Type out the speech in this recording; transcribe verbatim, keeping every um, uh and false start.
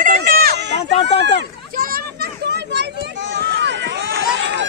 টান টান টান টান।